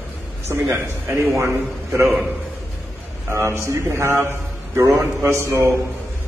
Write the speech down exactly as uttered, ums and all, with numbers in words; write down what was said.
Something that anyone could own. Um, so you can have your own personal.